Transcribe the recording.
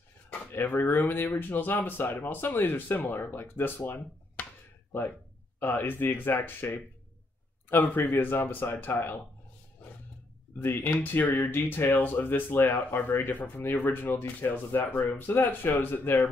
Every room in the original Zombicide, and while some of these are similar, like this one, is the exact shape of a previous Zombicide tile. The interior details of this layout are very different from the original details of that room, so that shows that they're